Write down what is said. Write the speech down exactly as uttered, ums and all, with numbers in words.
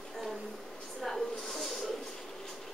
Um, so that will be possible.